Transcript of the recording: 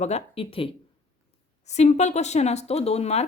बघा, इथे simple question असतो, 2 मार्क.